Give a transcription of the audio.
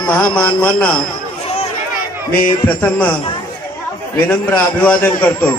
महामानवांना मी प्रथम विनम्र अभिवादन करतो.